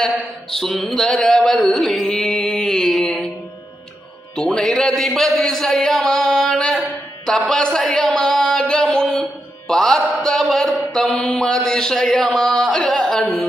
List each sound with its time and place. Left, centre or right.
0.5 s a man's voice: centre
2.0 s mantra: centre
4.4 s a man's voice: centre